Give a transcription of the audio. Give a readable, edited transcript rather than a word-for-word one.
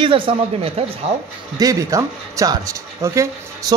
These are some of the methods how they become charged. Okay, so.